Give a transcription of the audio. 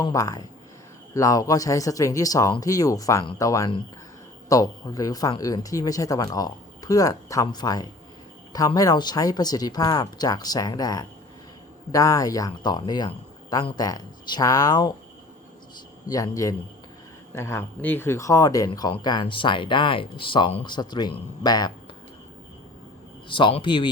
งบ่าย เราก็ใช้ string ที่ 2 ที่อยู่ฝั่งตะวันตกหรือฝั่งอื่นที่ไม่ใช่ตะวันออก เพื่อทำไฟทำให้เราใช้ประสิทธิภาพจากแสงแดดได้อย่างต่อเนื่อง ตั้งแต่เช้ายันเย็นนะครับ นี่คือข้อเด่นของการใส่ด้าย 2 string แบบ 2 PV.